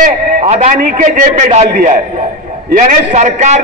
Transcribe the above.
अदानी के जेब में डाल दिया है। यानी सरकार।